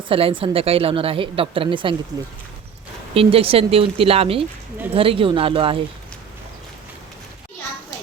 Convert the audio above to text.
Saline संध्याकाळी लावणार आहे, डॉक्टरांनी सांगितले. इंजेक्शन देऊन तिला आम्ही घरी घेऊन आलो आहे.